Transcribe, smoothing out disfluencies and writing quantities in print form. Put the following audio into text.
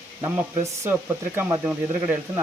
ನಮ್ಮ ಪ್ರೆಸ್ ಪತ್ರಿಕಾ ಮಾಧ್ಯಮದ ಎದುರುಗಡೆ ಹೇಳ್ತೀನಿ.